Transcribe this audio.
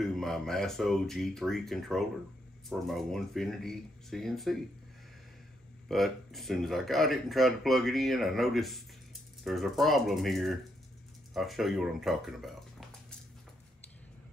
To my Masso G3 controller for my Onefinity CNC. But as soon as I got it and tried to plug it in, I noticed there's a problem here. I'll show you what I'm talking about.